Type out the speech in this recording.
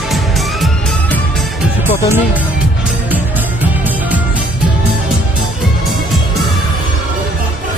You support me?